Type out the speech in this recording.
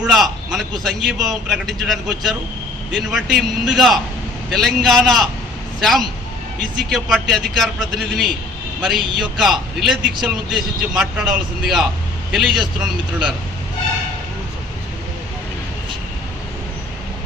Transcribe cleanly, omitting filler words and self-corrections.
కూడా మనకు సంఘీభావం ప్రకటించడానికి వచ్చారు. దీన్ని బట్టి ముందుగా తెలంగాణ శ్యామ్ బీసీకే పార్టీ అధికార ప్రతినిధిని మరి ఈ యొక్క రిలే దీక్షలను ఉద్దేశించి మాట్లాడవలసిందిగా తెలియజేస్తున్నాను మిత్రులారా.